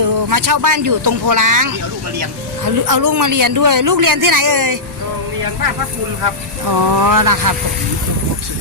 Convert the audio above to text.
มาเช่าบ้านอยู่ตรงโพล้าง เอาลูกมาเรียน เอาลูกมาเรียนด้วย ลูกเรียนที่ไหนเอ่ย โรงเรียนบ้านพระคุณครับ อ๋อนะครับผมโอเค